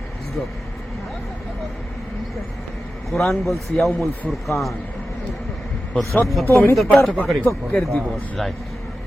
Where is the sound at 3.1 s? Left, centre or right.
Centre.